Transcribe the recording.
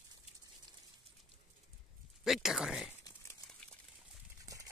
Venga, corre.